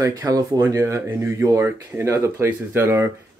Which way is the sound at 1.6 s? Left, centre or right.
Right.